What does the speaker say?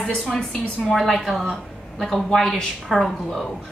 This one seems more like a whitish pearl glow.